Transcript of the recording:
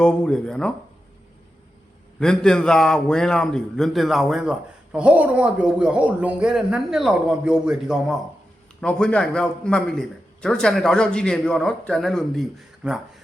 ဘူးတယ်ဗျာနော်လွင်တင်သာဝင်းလားမသိဘူးလွင်တင်သာဝင်းဆိုတာဟိုးတော့ပြောဘူးရဟိုးလွန်ခဲ့တဲ့2နှစ်လောက်တော့ပြောဘူးရဒီကောင်မအောင်နော်ဖွင့်ပြရင်ခင်ဗျာမှတ်မိလိမ့်မယ်ကျွန်တော် channel တောက်လျှောက်ကြည့်နေပြောနော် channel လို့မသိဘူးခင်ဗျာ။